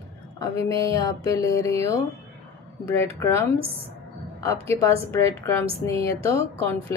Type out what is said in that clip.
अभी मैं यहाँ पे ले रही हूँ ब्रेड क्रम्स। आपके पास ब्रेड क्रम्स नहीं है तो कॉर्नफ्लेक्स।